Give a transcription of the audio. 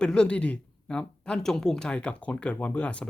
เป็นเรื่องที่ดีนะครับท่านจงภูมิใจกับคนเกิดวันพฤหัสบ